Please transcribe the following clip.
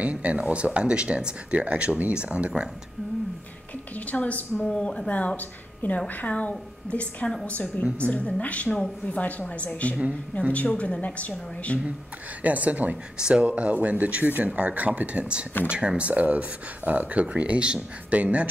And also understands their actual needs on the ground. Can you tell us more about, how this can also be sort of the national revitalization, the children, the next generation? Yeah, certainly. So when the children are competent in terms of co-creation, they naturally